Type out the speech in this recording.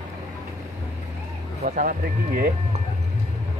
Kula salah mriki nggih.